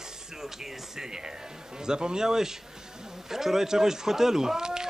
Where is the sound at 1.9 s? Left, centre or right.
Centre.